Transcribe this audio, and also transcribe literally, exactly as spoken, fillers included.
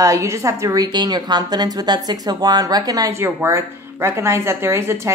Uh, you just have to regain your confidence with that Six of Wands. Recognize your worth. Recognize that there is a